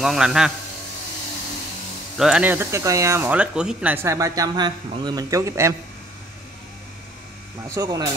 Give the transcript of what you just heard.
Ngon lành ha. Rồi anh em thích cái cây mỏ lít của hit này size 300 ha, mọi người mình chốt giúp em. Mã số con này.